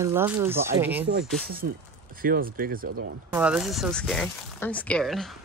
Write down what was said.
I love those trees. But I just feel like this doesn't feel as big as the other one. Wow, this is so scary. I'm scared.